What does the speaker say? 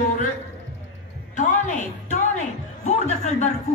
Tone, Tone, vurda chel barcun.